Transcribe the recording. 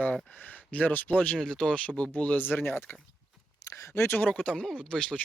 для розплодження, для того, щоб були зернятка. Ну і цього року там, ну, вийшло.